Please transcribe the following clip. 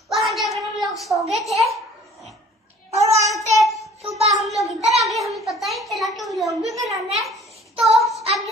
वहाँ जाकर हम लोग सो गए थे और वहाँ से सुबह हम लोग इधर आ गए। हमें पता ही चला कि व्लॉग भी बनाना है। तो अब।